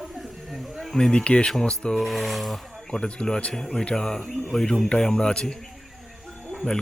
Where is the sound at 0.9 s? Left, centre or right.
Centre.